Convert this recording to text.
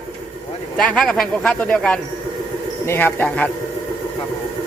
จานคลัตช์กับแผ่นกดคลัตช์ตัวเดียวกัน นี่ครับจานคลัตช์ ครับผม